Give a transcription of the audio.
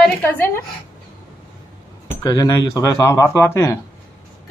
मेरे कजिन है। कजन है, ये सुबह शाम रात को आते हैं।